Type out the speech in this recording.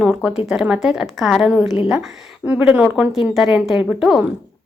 ನೋಡ್ಕೊತಿದ್ದಾರೆ. ಮತ್ತು ಅದು ಖಾರನೂ ಇರಲಿಲ್ಲ ಬಿಡು, ನೋಡ್ಕೊಂಡು ತಿಂತಾರೆ ಅಂತ ಹೇಳ್ಬಿಟ್ಟು.